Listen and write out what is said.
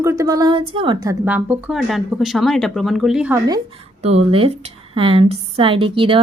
করতে বলা হয়েছে, অর্থাৎ বাম পক্ষ আর ডান পক্ষ সমান, এটা প্রমাণ করলেই হবে। তো লেফট হ্যান্ড সাইডে কি দেওয়া?